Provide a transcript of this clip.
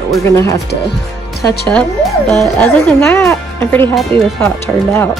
We're gonna have to touch up, but other than that, I'm pretty happy with how it turned out.